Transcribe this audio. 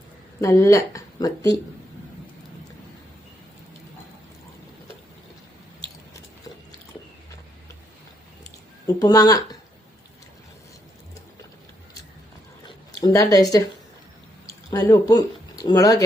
നല്ല മത്തി. ഉപ്പുമാങ്ങ എന്താ ടേസ്റ്റ്, നല്ല ഉപ്പും മുളകൊക്കെ.